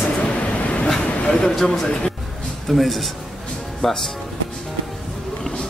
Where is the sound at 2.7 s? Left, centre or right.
Centre.